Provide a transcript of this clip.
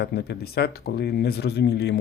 на 50, коли незрозумілі.